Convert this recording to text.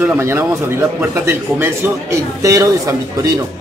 De la mañana vamos a abrir las puertas del comercio entero de San Victorino.